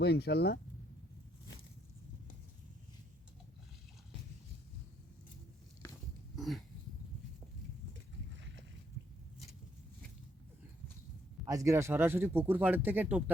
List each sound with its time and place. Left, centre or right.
0.0 s speech: left
6.3 s dog: centre
11.4 s speech: centre